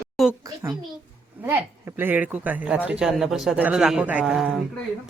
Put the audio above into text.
Cook आपले head cook आहे. रात्रीच्या अन्नप्रसादाची. चला दाखव काय.